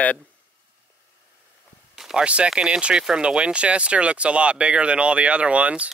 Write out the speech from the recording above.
Our second entry from the Winchester looks a lot bigger than all the other ones.